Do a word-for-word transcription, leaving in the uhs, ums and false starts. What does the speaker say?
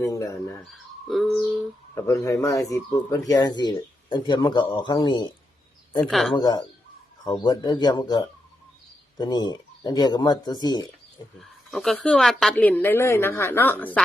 หนึ่งแล้วนะ อืม ถ้าเพิ่นให้มาจังซี่ปุ๊บอันเทียจังซี่อันเทียมันก็ออกข้างนี้อันเทียมันก็เข้าเบิดอันเทียมันก็ตัวนี้อันเทียก็มาตัวซี่ ก็คือว่าตัดเลนได้เลยนะคะ เนาะ